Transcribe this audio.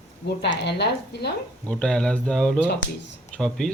গোটা এলাচ দিলাম। গোটা এলাচ দেওয়া হলো। 6 পিস। 6 পিস।